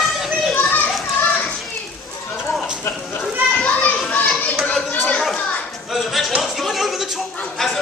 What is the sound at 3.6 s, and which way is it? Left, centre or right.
Children playing, left.